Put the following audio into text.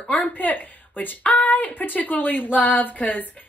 Armpit, which I particularly love because